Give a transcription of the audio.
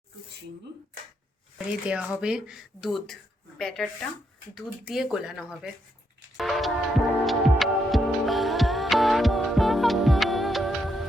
একটু চিনি। পরে দেওয়া হবে দুধ। ব্যাটারটা দুধ দিয়ে গোলানো হবে।